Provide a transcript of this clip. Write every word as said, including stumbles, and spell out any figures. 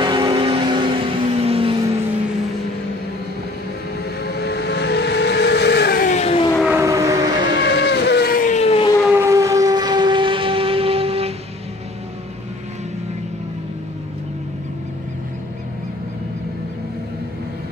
(no speech)